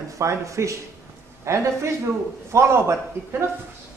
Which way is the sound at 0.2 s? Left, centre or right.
Right.